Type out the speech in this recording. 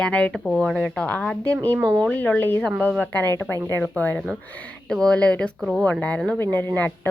ചെയ്യാനായിട്ട് പോവുകയാണ് കേട്ടോ. ആദ്യം ഈ മുകളിലുള്ള ഈ സംഭവം വെക്കാനായിട്ട് ഭയങ്കര എളുപ്പമായിരുന്നു. ഇതുപോലെ ഒരു സ്ക്രൂ ഉണ്ടായിരുന്നു, പിന്നെ ഒരു നട്ട്.